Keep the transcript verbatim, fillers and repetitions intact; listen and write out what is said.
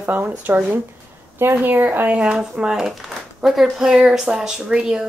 Phone, it's charging. Down here I have my record player slash radio.